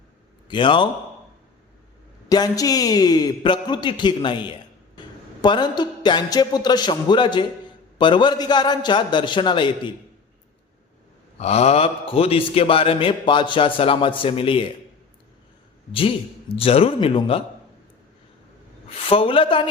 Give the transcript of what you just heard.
क्यों? त्यांची प्रकृती ठीक नाही आहे, परंतु त्यांचे पुत्र शंभूराजे परवरदिगारांच्या दर्शनाला येतील. आप खुद इसके बारे में बादशाह सलामत से मिलिए. जी, जरूर मिलूंगा. फौलत आणि.